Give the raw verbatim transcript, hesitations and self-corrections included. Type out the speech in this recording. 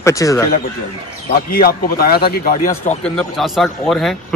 पच्चीस हजार। छह लाख पच्चीस हजार। बाकी आपको बताया था कि गाड़ियां स्टॉक के अंदर पचास साठ और हैं।